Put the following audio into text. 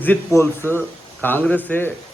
Exit polls కాంగ్రెసే.